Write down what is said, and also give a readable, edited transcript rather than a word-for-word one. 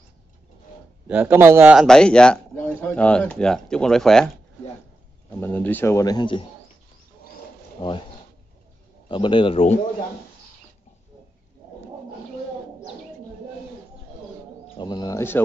Dạ, cảm ơn anh Bảy. Dạ. Rồi, dạ, chúc anh Bảy khỏe. Dạ. Mình đi sơ qua đây anh chị. Rồi. Ở bên đây là ruộng. Rồi mình ấy sơ.